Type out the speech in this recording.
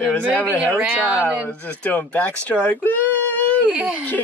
It was having a hell time. I was just doing backstroke. Woo! Yeah.